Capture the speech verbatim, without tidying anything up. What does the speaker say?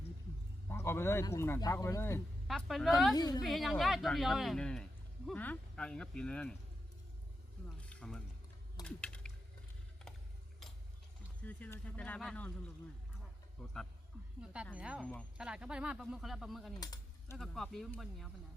ตักออกไปเลยกุ้งนั่นตักออกไปเลย กลับไปเลยปียังย้ายตัวเดียวเลย ฮะ กางเองก็ปีนเลยนะนี่ ทำมัน ซื้อที่รถที่ตลาดบ้านนอนเพิ่นบอกว่า ตัวตัด หนูตัดแล้ว ม่วง ตลาดก็บ่ได้มาปลาหมึกเขาแล้วปลาหมึกอันนี้แล้วก็กรอบดีมันบนเหนียวปานใด